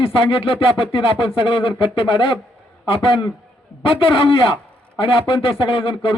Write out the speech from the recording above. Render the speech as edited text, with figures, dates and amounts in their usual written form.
सांगितलं त्या पद्धतीने आपण सगळेजण खट्टे मॅडम आपण बद्ध राहूया आणि आपण ते सगळेजण करू.